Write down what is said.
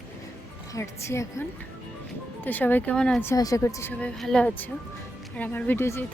হাঁটছি এখন। তো সবাই কেমন আছে? আশা করছি সবাই ভালো আছো। আর আমার ভিডিও যদি